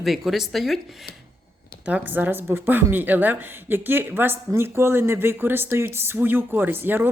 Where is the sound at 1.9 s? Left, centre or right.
Right.